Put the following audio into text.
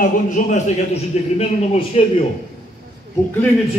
Αγωνιζόμαστε για το συγκεκριμένο νομοσχέδιο που κλείνει.